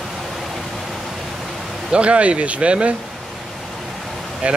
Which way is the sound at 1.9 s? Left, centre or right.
Right.